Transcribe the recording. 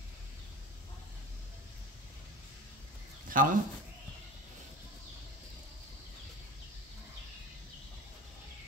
Không.